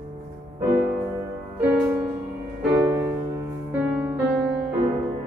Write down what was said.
(no speech)